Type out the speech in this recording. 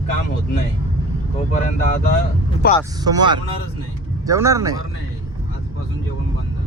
काम होत नाही तोपर्यंत आता उपास सोमवार. जेवणारच नाही. जेवणार नाही. सोमवार नाही, आजपासून जेवण बंद.